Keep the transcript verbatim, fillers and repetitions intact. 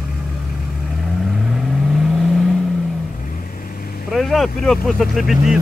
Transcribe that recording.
Проезжай вперед, пусть отлебедит.